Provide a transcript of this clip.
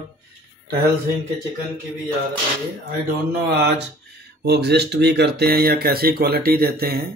टहल सिंह के चिकन की भी याद आ रही है। I don't know आज वो एग्जिस्ट भी करते हैं या कैसी क्वालिटी देते हैं।